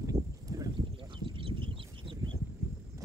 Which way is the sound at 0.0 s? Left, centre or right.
Centre.